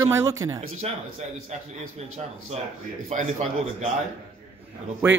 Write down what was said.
Am I looking at? It's a channel. It's actually ESPN channel. So if I go to Guy, Wait.